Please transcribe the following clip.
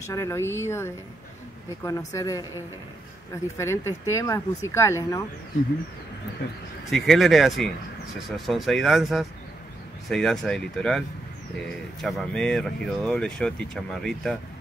El oído, de conocer los diferentes temas musicales, ¿no? Sí, Heller es así, son seis danzas del litoral, chamamé, rasguido doble, yoti, chamarrita,